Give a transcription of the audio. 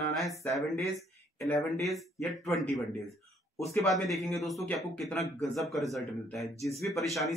है 7 days, 11 days या 21 days. उसके बाद में देखेंगे दोस्तों कि आपको कितना गजब का रिजल्ट मिलता है। जिस भी परेशानी।